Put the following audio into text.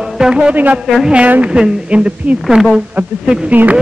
They're holding up their hands in the peace symbol of the 60s.